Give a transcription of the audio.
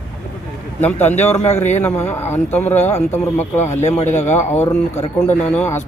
ನಮ್ಮ ತಂದೆಯವ್ರ ಮ್ಯಾಗ ರೀ, ನಮ್ಮ ಅಂತಮ್ರ ಮಕ್ಕಳು ಹಲ್ಲೆ ಮಾಡಿದಾಗ ಅವ್ರನ್ನ ಕರ್ಕೊಂಡು ನಾನು.